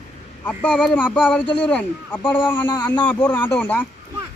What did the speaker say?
அப்பா வரும், அப்பா வர சொல்லிடுறேன். அப்பாவோட வாங்க. அண்ணா அண்ணா போடுறேன் ஆட்டோ உண்டா.